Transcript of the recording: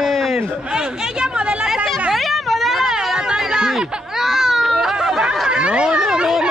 Ella modela tanga. Ella modela la tanga. Sí. No, no, no,